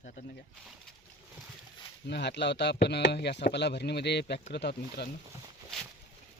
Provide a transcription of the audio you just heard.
हाताने घ्या. न हात लावता आपण या सापाला भरणीमध्ये पॅक करत आहोत मित्रांनो.